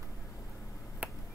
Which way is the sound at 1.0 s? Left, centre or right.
Right.